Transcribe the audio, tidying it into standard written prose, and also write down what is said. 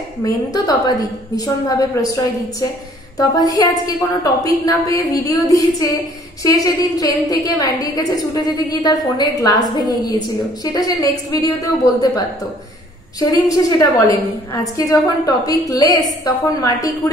Main তো তপাদি ভীষণভাবে প্রশ্রয় দিচ্ছে। তপাদি আজকে কোনো টপিক না পেয়ে ভিডিও দিয়েছে। সে সেদিন ট্রেন থেকে ম্যান্ডির কাছে ছুটে যেতে গিয়ে তার ফোনের গ্লাস ভেঙে গিয়েছিল, সেটা সে নেক্সট ভিডিওতেও বলতে পারতো, সেদিন সে সেটা বলেনি। আজকে যখন টপিক লেস তখন মাটি খুঁড়ে।